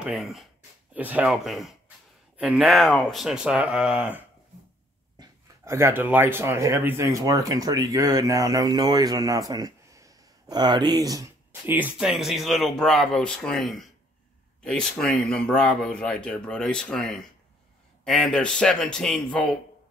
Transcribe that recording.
It's helping. And now, since I got the lights on here, everything's working pretty good now. No noise or nothing. These things, these little Bravos scream. They scream, them Bravos right there, bro. They scream. And they're 17 volt.